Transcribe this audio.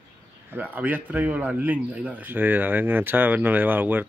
Habías traído las leñas y la Sí, la voy a enganchar a ver no le va al huerto.